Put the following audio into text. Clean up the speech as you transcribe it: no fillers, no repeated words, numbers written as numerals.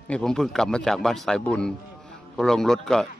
นี่ผมเพิ่งกลับมาจากบ้านสายบุญ ก็ลงรถก็